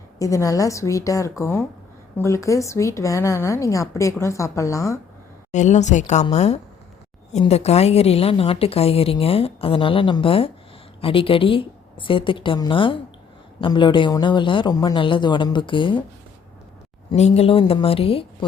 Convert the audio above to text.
இது நல்லா ஸ்வீட்டாக இருக்கும். உங்களுக்கு ஸ்வீட் வேணான்னா நீங்கள் அப்படியே கூட சாப்பிட்லாம், வெல்லம் சேர்க்காம. இந்த காய்கறிலாம் நாட்டு காய்கறிங்க. அதனால் நம்ம அடிக்கடி சேர்த்துக்கிட்டோம்னா நம்மளுடைய உணவில் ரொம்ப நல்லது உடம்புக்கு. நீங்களும் இந்த மாதிரி.